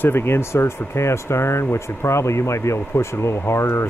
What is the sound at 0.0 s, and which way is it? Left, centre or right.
Speech, left.